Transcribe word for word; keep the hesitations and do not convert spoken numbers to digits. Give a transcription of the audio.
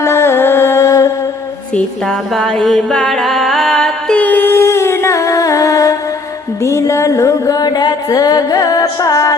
सीताबाई बाळातीन दिल लुगड्याच ग पाल.